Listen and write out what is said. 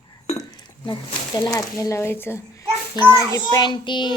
नको, त्याला हात नाही लावायचं. ही माझी पॅन्टी.